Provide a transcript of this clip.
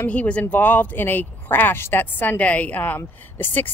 He was involved in a crash that Sunday, the 6th.